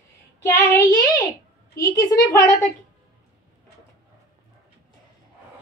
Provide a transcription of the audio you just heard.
क्या है ये? ये किसने फाड़ा था?